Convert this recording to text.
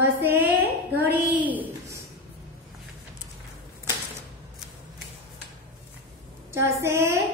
से घड़ी। च से।